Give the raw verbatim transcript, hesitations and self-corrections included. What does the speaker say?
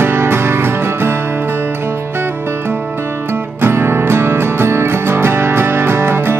(no speech)